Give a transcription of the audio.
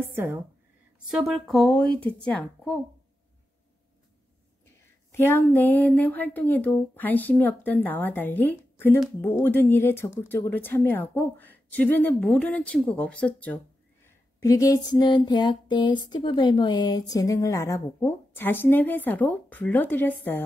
했어요. 수업을 거의 듣지 않고 대학 내내 활동에도 관심이 없던 나와 달리 그는 모든 일에 적극적으로 참여하고 주변에 모르는 친구가 없었죠. 빌 게이츠는 대학 때 스티브 발머의 재능을 알아보고 자신의 회사로 불러들였어요.